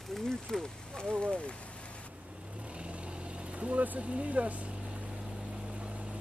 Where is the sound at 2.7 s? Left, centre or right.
Right.